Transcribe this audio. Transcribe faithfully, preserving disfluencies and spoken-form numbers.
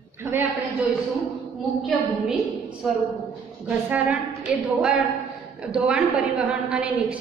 હવે આપણે જોઈશું મુખ્ય ભૂમિ સ્વરૂપો. ઘસારણ એ ધોવાણ ધોવાણ પરિવહન અને.